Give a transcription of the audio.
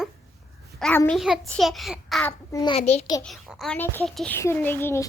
আমি হচ্ছে আপনাদেরকে অনেক একটি সুন্দর জিনিস।